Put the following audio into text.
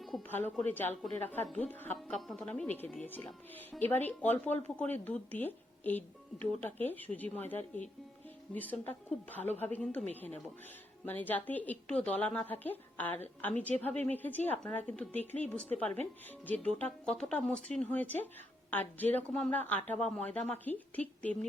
খুব ভালো করে জাল করে রাখা দুধ হাফ কাপ মতন আমি রেখে দিয়েছিলাম। এবারে অল্প অল্প করে দুধ দিয়ে এই ডোটাকে, সুজি ময়দার এই মিশ্রণটা খুব ভালোভাবে কিন্তু মেখে নেব, মানে যাতে একটু দলা না থাকে। আর আমি যেভাবে মেখেছি আপনারা কিন্তু দেখলেই বুঝতে পারবেন যে ডোটা কতটা মসৃণ হয়েছে। আর যেরকম আমরা আটা বা ময়দা মাখি ঠিক তেমনি।